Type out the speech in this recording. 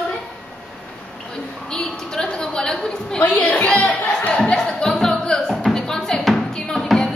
Oh, ni kita orang tengah buat lagu ni sebenarnya. Oh, ya ke? That's the Guangzhou Girls. The concept came out together.